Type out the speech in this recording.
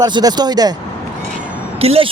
Esto হই দে। কিল্লাই?